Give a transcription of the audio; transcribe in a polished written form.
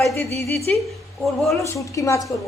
কড়াইতে দিয়ে দিয়েছি, করবো হলো শুটকি মাছ করবো।